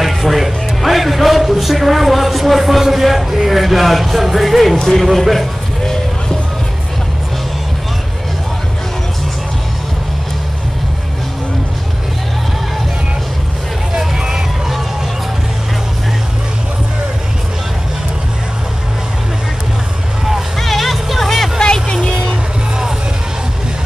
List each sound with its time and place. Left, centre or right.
0.0 s a man's voice: centre
3.4 s music: centre
4.7 s speech: centre
5.0 s music: centre
13.9 s vehicle: centre
20.5 s music: centre
21.9 s vehicle: centre